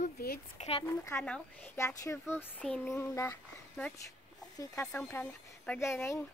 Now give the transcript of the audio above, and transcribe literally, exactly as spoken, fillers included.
O vídeo, inscreve no canal e ativa o sininho da notificação para não perder nenhum.